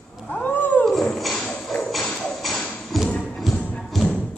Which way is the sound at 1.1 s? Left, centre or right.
Centre.